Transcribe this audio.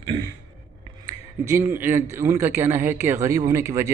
उनका कहना है कि गरीब होने की वजह।